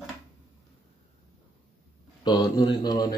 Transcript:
Tos hnub no.